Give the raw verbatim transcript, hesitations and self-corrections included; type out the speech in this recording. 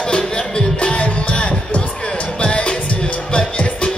Верби, дай русская поэзия.